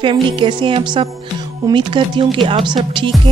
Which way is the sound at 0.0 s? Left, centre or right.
Right.